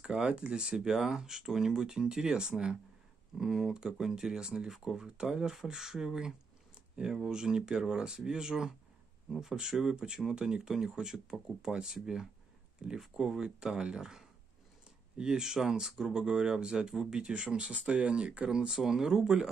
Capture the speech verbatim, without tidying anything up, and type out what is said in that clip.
Искать для себя что-нибудь интересное. Вот какой интересный левковый талер фальшивый. Я его уже не первый раз вижу. Но фальшивый почему-то никто не хочет покупать себе левковый талер. Есть шанс, грубо говоря, взять в убитейшем состоянии коронационный рубль.